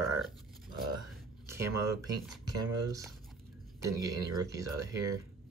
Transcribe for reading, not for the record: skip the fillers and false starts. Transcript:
Our camo, pink camos. Didn't get any rookies out of here.